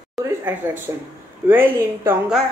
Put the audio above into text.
Tourist attraction. Well in Tonga.